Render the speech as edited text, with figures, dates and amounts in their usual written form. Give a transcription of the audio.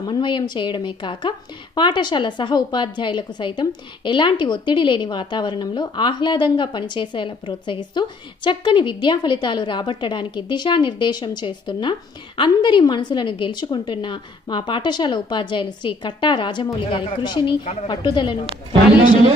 సమన్వయం చేయడమే కాక పాఠశాల సహ ఉపాధ్యాయులకు సైతం ఎలాంటి ఒత్తిడి లేని వాతావరణంలో ఆహ్లాదంగా పనిచేసేలా ప్రోత్సహిస్తూ చక్కని విద్యా ఫలితాలు రాబట్టడానికి దిశానిర్దేశం చేస్తున్న, అందరి మనసులను గెలుచుకుంటున్న మా పాఠశాల ఉపాధ్యాయులు శ్రీ కట్టా రాజమౌళి గారి కృషిని, పట్టుదలను, కార్యశీలతను.